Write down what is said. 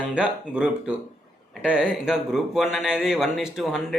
Group 2 అంటే ఇంకా group 1 అనేది 1:100.